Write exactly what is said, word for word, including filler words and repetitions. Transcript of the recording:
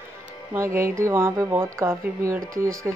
मैं गई थी वहाँ पे बहुत काफ़ी भीड़ थी। इसके।